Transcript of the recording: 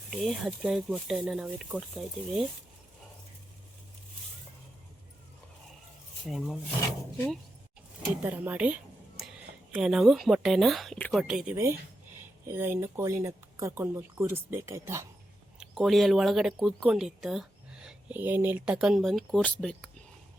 ನೋಡಿ, 15 ಮೊಟ್ಟೆನ ನಾವು ಇಟ್ಕೊಡ್ತಾ ಇದ್ದೀವಿ. ಈ ಥರ ಮಾಡಿ ನಾವು ಮೊಟ್ಟೆನ ಇಟ್ಕೊಟ್ಟಿದ್ದೀವಿ. ಈಗ ಇನ್ನು ಕೋಳಿನ ಕರ್ಕೊಂಡು ಬಂದು ಕೂರಿಸ್ಬೇಕಾಯ್ತಾ. ಕೋಳಿಯಲ್ಲಿ ಒಳಗಡೆ ಕೂತ್ಕೊಂಡಿತ್ತು, ಈಗ ಇನ್ನು ಇಲ್ಲಿ ತಗೊಂಡು ಬಂದು ಕೂರಿಸ್ಬೇಕು.